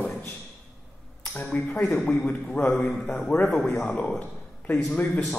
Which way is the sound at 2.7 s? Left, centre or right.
Centre.